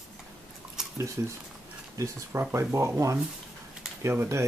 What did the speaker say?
This is proper. I bought one the other day.